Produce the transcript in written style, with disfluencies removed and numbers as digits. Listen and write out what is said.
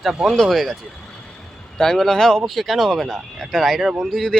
বন্ধ হয়ে গেছে। তা আমি বললাম হ্যাঁ অবশ্যই, কেন হবে না, একটা রাইডার বন্ধু যদি।